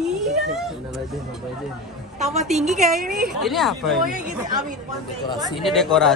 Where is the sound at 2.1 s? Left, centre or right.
Right.